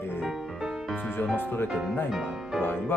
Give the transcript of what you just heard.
通常のストレートでない場合は。